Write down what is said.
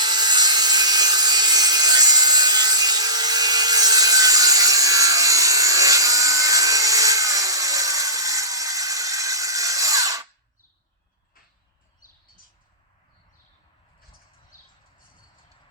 (no speech)